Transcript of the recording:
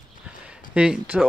1, 2.